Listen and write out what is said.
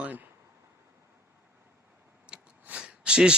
Shri.